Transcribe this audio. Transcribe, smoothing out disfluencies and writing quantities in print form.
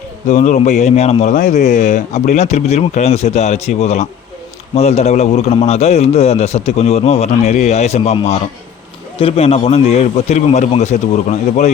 இது வந்து ரொம்ப எளிமையான முறை தான் இது. அப்படிலாம் திருப்பி திரும்பி கிழங்கு சேர்த்து அரைச்சி ஊதலாம். முதல் தடவையில் உருக்கணும்னாக்கா இதுலேருந்து அந்த சத்து கொஞ்சம் கொஞ்சமாக வர்ணம் ஏறி ஆயசம்பாக மாறும். திருப்பி என்ன பண்ணணும், இந்த 7 திருப்பி மறுபங்கு சேர்த்து உருக்கணும். இது போல்.